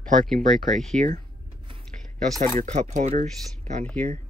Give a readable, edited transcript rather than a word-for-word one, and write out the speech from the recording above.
Parking brake right here. You also have your cup holders down here.